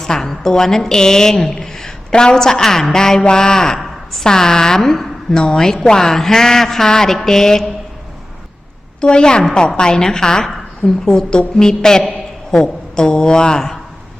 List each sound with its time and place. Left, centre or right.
0.0 s a woman's voice: centre
3.8 s a sound: centre
4.3 s a woman's voice: centre
9.0 s a woman's voice: left